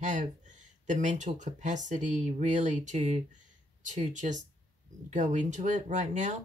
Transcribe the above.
Have the mental capacity really to just go into it right now.